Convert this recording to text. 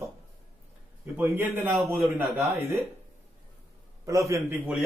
இப்போ இங்க இருந்து என்ன ஆக போகுது அப்படின்னாக்கா இது பெலோபியன் டியூப் வழியா.